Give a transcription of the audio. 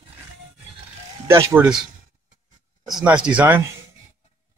Dashboard is, that's a nice design.